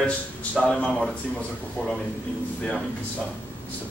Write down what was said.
Reči, tale imamo recimo z alkoholom in zadevami, ki so.